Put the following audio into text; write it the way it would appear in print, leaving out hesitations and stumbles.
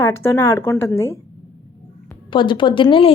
వాటితోనే ఆడుకుంటుంది. పొద్దు పొద్దున్నే.